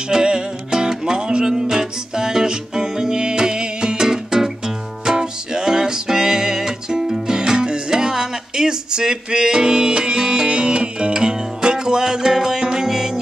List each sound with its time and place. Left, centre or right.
0.1 s music: right
1.4 s music: centre
4.1 s music: centre; by 11.1 s right
11.1 s music: right